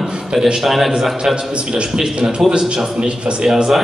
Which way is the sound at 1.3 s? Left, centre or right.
Right.